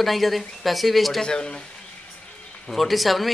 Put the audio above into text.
बनाई जा रहे हैं, पैसे ही वेस्ट है। 47 में। 47 में।